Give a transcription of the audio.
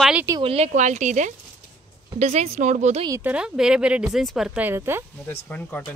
Quality ಒಳ್ಳೆ quality ಇದೆ. Designs ನೋಡ್ಬೋದು, ಈ ಥರ ಬೇರೆ ಬೇರೆ ಡಿಸೈನ್ಸ್ ಬರ್ತಾ ಇರುತ್ತೆ. ಮತ್ತೆ ಸ್ಪನ್ ಕಾಟನ್.